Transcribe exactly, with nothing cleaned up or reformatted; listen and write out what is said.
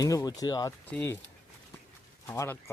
எங்கே போச்சு ஆத்தி ஆளக்கா.